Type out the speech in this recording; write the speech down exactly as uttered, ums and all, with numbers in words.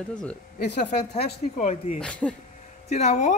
Does it? It's a fantastic idea. Do you know why?